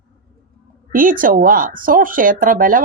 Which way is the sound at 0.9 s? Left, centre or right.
Right.